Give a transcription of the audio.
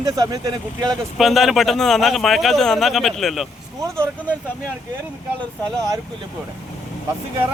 സമയത്ത് തന്നെ കുട്ടികളൊക്കെ ഇപ്പൊ എന്തായാലും പെട്ടെന്ന് നന്നാക്കാൻ, മഴക്കാലത്ത് നന്നാക്കാൻ പറ്റില്ലല്ലോ. സ്കൂൾ തുറക്കുന്ന ഒരു സമയമാണ്. കയറി നിൽക്കാനുള്ള ഒരു സ്ഥലം ആർക്കും ഇല്ല ഇപ്പോൾ ഇവിടെ. ബസ് കയറാൻ.